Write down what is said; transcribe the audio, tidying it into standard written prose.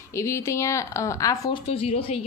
એવી રીતે અહીંયા આ ફોર્સ તો ઝીરો થઈ ગયો.